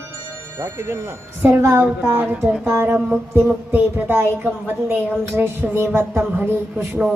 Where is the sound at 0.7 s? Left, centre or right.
Right.